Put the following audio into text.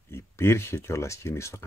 Υπήρχε κιόλας σκηνή στο